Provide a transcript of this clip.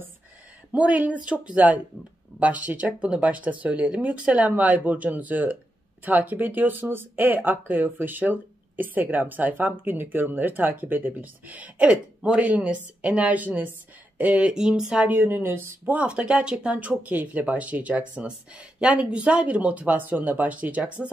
Moraliniz çok güzel başlayacak. Bunu başta söyleyelim. Yükselen ve Ay burcunuzu takip ediyorsunuz. Akkaya Official Instagram sayfam, günlük yorumları takip edebilirsiniz. Evet, moraliniz, enerjiniz, iyimser yönünüz bu hafta gerçekten çok keyifli başlayacaksınız. Yani güzel bir motivasyonla başlayacaksınız.